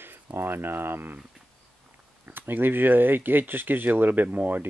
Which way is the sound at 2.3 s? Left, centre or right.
Right.